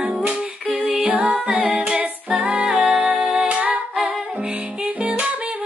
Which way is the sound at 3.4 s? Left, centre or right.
Right.